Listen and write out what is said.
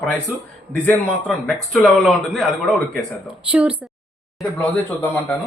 Price. Design మాత్రం next level లో ఉంటుంది. అది కూడా లుక్ వేసేద్దాం. Sure sir. అయితే బ్లౌజే చూద్దామంటాను.